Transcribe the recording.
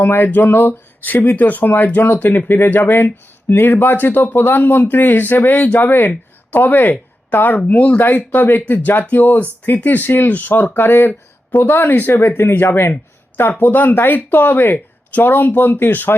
সময়ের জন্য, সীমিত সময়ের জন্য তিনি ফিরে যাবেন। নির্বাচিত প্রধানমন্ত্রী হিসেবেই যাবেন, তবে তার মূল দায়িত্ব হবে একটি জাতীয় স্থিতিশীল সরকারের প্রধান হিসেবে তিনি যাবেন। তার প্রধান দায়িত্ব হবে চরমপন্থী।